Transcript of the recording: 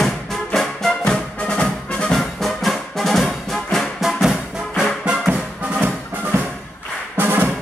(no speech)